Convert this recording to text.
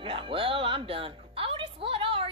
Yeah, well, I'm done. Otis, what are